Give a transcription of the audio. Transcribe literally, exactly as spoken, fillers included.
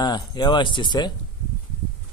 Ha, yavaşça sev.